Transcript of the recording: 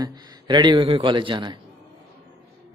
Ready हुए college जाना है।